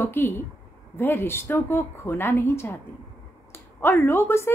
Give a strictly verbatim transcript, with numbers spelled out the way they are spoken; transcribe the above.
क्योंकि वह रिश्तों को खोना नहीं चाहती और लोग उसे।